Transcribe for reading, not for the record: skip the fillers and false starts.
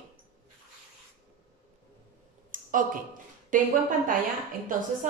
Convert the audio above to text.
Ok, tengo en pantalla entonces.